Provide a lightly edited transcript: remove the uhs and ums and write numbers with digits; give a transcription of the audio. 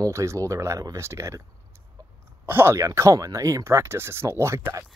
Maltese law, they're allowed to investigate it. Highly uncommon. In practice, it's not like that.